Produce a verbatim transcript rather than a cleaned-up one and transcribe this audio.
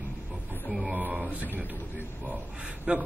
まあ、僕が好きなところで言えば、なんか。